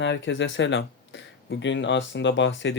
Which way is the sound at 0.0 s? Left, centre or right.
Left.